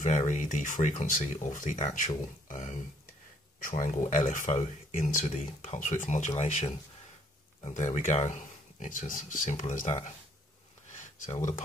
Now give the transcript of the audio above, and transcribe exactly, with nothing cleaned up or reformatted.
Vary the frequency of the actual um, triangle L F O into the pulse width modulation, and there we go. It's as simple as that. So all the